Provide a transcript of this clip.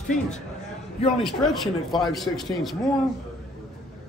You're only stretching it 5/16 more.